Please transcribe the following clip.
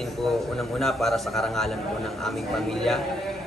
Po unang-una para sa karangalan po ng aming pamilya.